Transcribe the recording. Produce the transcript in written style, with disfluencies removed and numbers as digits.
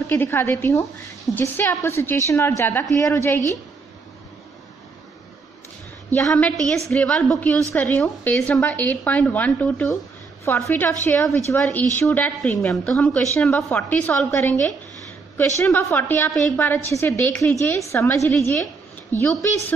करके दिखा देती हूँ, जिससे आपको सिचुएशन और ज़्यादा क्लियर हो जाएगी। यहाँ मैं TS Grewal book use कर रही हूँ, page number 8.122, forfeit of share which were issued at premium. तो हम question number 40 solve करेंगे। क्वेश्चन नंबर 40 आप एक बार अच्छे से देख लीजिए, समझ लीजिए। यूपी।